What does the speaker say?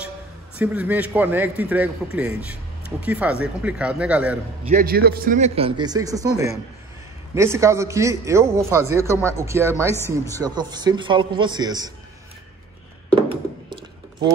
Simplesmente conecto e entrego para o cliente. O que fazer é complicado, né, galera? Dia a dia da oficina mecânica, é isso aí que vocês estão vendo. Nesse caso aqui, eu vou fazer o que é mais simples, que é o que eu sempre falo com vocês. Vou